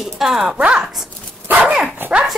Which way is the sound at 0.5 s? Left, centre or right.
Right.